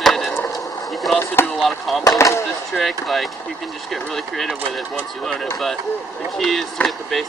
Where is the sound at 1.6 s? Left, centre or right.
Centre.